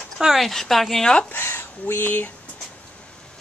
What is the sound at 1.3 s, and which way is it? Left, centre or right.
Speech, left.